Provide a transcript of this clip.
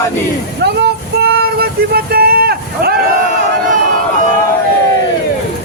नमो पार्वती पते.